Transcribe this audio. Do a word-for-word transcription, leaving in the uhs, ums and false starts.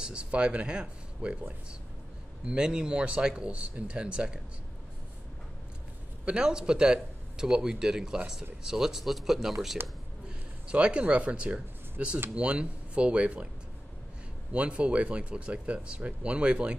Is five and a half wavelengths. Many more cycles in ten seconds. But now let's put that to what we did in class today. So let's, let's put numbers here. So I can reference here, this is one full wavelength. One full wavelength looks like this, right? One wavelength.